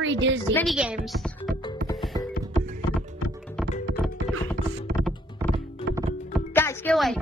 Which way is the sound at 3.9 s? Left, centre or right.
Centre.